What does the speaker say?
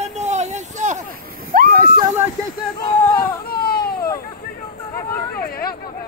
Yaşa! Yaşa lan Keseno!